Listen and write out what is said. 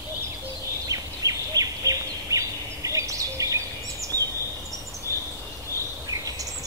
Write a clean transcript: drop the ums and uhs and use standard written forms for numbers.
(no speech)